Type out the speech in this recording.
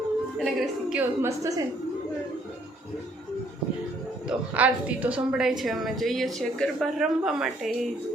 એને ગ્રેસી, કેવો મસ્ત છે ને? તો આરતી તો સંભળાય છે, અમે જઈએ છીએ ગરબા રમવા માટે.